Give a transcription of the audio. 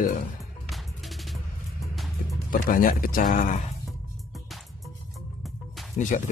Perbanyak, pecah. Ini juga.